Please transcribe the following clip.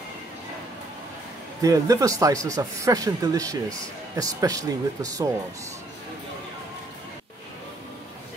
Their liver slices are fresh and delicious, especially with the sauce.